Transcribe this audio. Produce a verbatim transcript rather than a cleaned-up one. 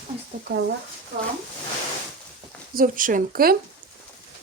Ось така легка. З овчинки.